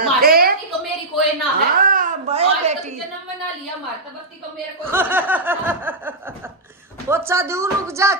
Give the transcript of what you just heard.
म्हारे बत्ती को मेरी कोई ना है। हाँ, भाई बेटी। जन्म में ना लिया, म्हारे तो बत्ती को मेरे को। पोछा दूर रुक जा,